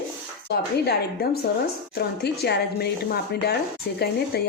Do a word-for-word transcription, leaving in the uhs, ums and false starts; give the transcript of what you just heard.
તો આપણી દાળ એકદમ સરસ ત્રણથી ચાર જ મિનિટમાં આપણી દાળ શેકાઈને તૈયાર.